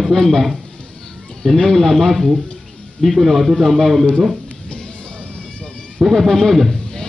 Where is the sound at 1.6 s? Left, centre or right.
Centre.